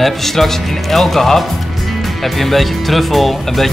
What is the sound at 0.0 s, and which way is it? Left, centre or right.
Speech, centre.